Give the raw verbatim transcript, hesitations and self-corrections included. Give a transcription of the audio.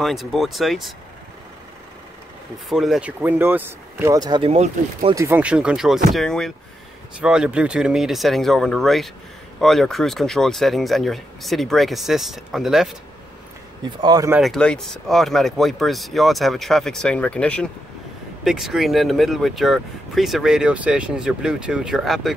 Points on both sides. Full electric windows. You also have the multi multifunctional control steering wheel. So for all your Bluetooth and media settings over on the right, all your cruise control settings and your city brake assist on the left. You've automatic lights, automatic wipers. You also have a traffic sign recognition. Big screen in the middle with your preset radio stations, your Bluetooth, your Apple